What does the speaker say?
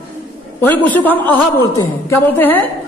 वही उसी को हम अहा बोलते हैं। क्या बोलते हैं?